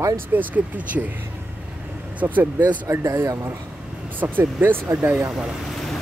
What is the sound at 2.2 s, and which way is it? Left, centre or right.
Speech, right.